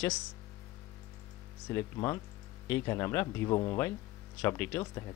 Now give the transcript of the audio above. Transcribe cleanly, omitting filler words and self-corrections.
Select month, এইখানে আমরা Vivo mobile সব ডিটেলস দেখা।